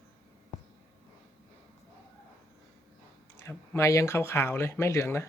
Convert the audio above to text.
ครับไม้ยังขาวๆเลยไม่เหลืองนะ